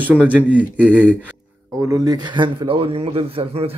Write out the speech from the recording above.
من ال Gen E. أول لون ليه كان في الأول new model في.